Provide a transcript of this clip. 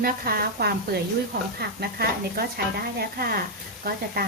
นะคะ ความเปื่อยยุ่ยของผักนะคะอันนี้ก็ใช้ได้แล้วค่ะ ก็จะตาม